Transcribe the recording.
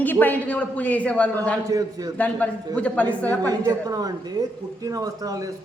Lungi point మీద కూడా పూజ చేసే వాళ్ళు చేయొద్దు, చేయొద్దు, దాని పూజ ఫలిస్తుందా? ఏం ఫలించదా? చెప్తున్నామంటే కుట్టిన వస్త్రాలు.